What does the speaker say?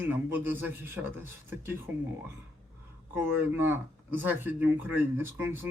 Буде захищатись в таких умовах, коли на Західній Україні сконцентровано.